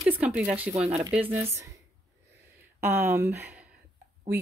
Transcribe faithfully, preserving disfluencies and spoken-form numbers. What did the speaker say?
This company's actually going out of business. Um, we